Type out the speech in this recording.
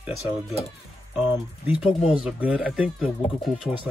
That's how it go. These Pokeballs are good. I think the Wicked Cool Toy